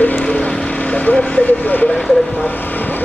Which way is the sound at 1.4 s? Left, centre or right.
Left.